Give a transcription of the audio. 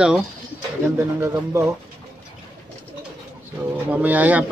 Oh. Ganda ng gagamba oh. So mamaya yan.